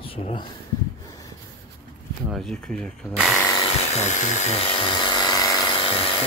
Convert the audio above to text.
Sonra bütün aracı yıkayacak kadar şarjımız var inşallah.